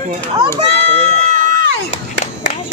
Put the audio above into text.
All right!